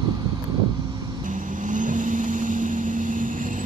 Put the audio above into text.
(no speech)